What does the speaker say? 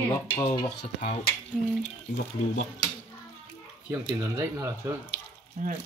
Bak ko vok sathau. Vok lu bak. Thiang tin don zeih na la cun.